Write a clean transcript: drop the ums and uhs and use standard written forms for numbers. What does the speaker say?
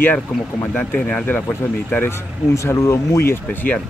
Como comandante general de las Fuerzas Militares un saludo muy especial.